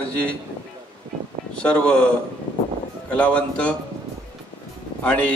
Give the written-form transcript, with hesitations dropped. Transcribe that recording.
जी, सर्व कलावंत आणि.